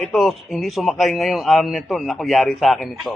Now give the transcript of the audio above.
Ito, hindi sumakay ngayong araw nito. Naku, yari sa akin ito.